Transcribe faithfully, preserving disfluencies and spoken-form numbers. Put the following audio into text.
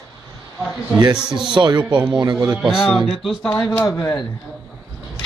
E é só eu pra arrumar um negócio de sangue. Não, o Detusso tá lá em Vila Velha.